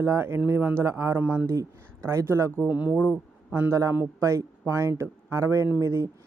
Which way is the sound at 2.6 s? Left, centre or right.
Right.